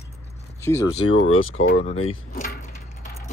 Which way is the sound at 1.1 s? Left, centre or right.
Left.